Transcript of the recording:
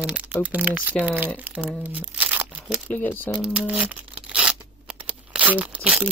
open this guy and hopefully get some to see.